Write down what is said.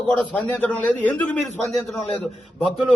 కూడా స్పందించడం లేదు. ఎందుకు మీరు స్పందించడం లేదు? భక్తులు.